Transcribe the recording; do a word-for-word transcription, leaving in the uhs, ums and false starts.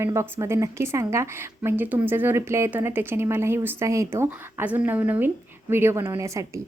बॉक्समध्ये नक्की सांगा. म्हणजे तुमचा जो रिप्लाय येतो ना, त्याच्याने मलाही उत्साह येतो अजून नवनवीन व्हिडिओ बनवण्यासाठी.